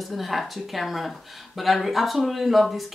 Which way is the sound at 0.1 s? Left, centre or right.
Centre.